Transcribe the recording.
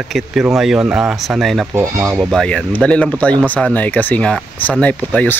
Sakit, pero ngayon sanay na po mga kababayan. Madali lang po tayong masanay kasi nga sanay po tayo.